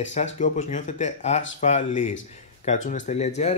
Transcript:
Εσάς και όπως νιώθετε ασφαλείς. Κατσούνες.gr.